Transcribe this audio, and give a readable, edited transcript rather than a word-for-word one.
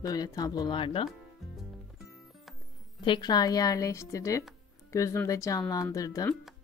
Böyle tablolarda. Tekrar yerleştirip gözümde canlandırdım.